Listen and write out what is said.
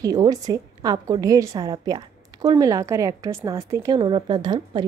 की ओर से आपको ढेर सारा प्यार। कुल मिलाकर एक्ट्रेस नास्तिक है, उन्होंने अपना धर्म।